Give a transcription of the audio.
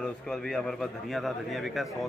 उसके बाद भैया हमारे पास धनिया था, धनिया बिका है 100।